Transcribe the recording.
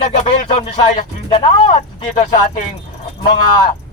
Gabi, Luzon, Visayas, Mindanao at dito sa ating mga